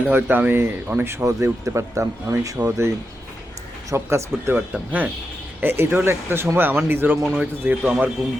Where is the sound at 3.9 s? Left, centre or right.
Right.